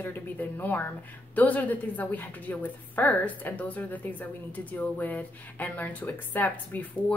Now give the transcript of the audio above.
To be the norm. Those are the things that we have to deal with first, and those are the things that we need to deal with and learn to accept before.